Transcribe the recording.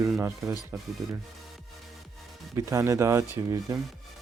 Durun arkadaşlar, bir durun. Bir tane daha çevirdim.